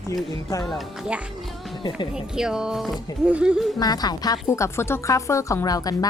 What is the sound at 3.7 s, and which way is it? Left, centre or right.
A woman's voice, centre.